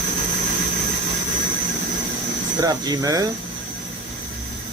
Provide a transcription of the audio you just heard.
Sprawdzimy.